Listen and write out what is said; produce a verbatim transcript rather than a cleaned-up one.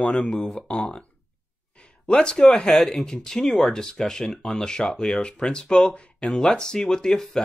Want to move on. Let's go ahead and continue our discussion on Le Chatelier's principle, and let's see what the effect